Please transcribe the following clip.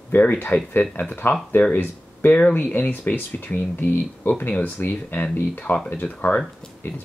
Very tight fit at the top. There is barely any space between the opening of the sleeve and the top edge of the card. It is